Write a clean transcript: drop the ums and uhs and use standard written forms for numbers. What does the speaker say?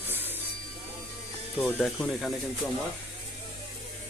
তো দেখুন, এখানে কিন্তু আমার।